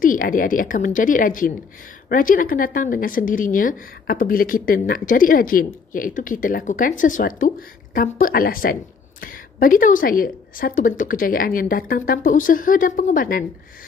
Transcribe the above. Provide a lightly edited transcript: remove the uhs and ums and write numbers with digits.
Adik-adik akan menjadi rajin. Rajin akan datang dengan sendirinya apabila kita nak jadi rajin, iaitu kita lakukan sesuatu tanpa alasan. Bagi tahu saya, satu bentuk kejayaan yang datang tanpa usaha dan pengorbanan.